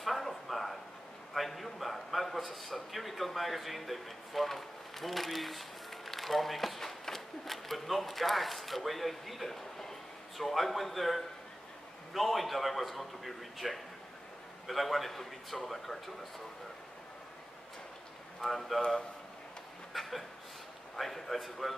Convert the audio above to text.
Fan of Mad. I knew Mad. Mad was a satirical magazine. They made fun of movies, comics, but not gags the way I did it. So I went there knowing that I was going to be rejected, but I wanted to meet some of the cartoonists over there. And I said, well,